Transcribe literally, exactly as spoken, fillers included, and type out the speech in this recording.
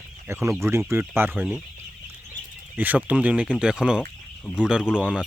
এখনও brooding period পার হয়নি। এই সপ্তম দিনে কিন্তু এখনও ব্রুডারগুলো অন আছে।